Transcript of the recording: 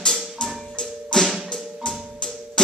(no speech)